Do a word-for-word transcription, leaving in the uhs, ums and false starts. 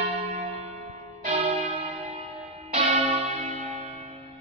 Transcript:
(no speech)